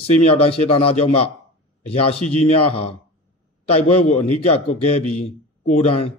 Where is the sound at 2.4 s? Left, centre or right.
Left.